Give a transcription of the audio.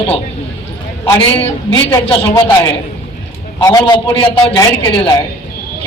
होतो आणि मी त्यांच्यासोबत आहे. अमोल बापूंनी आता जाहीर केलेलं आहे.